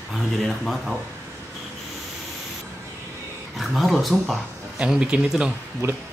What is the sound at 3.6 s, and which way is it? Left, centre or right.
Speech, centre.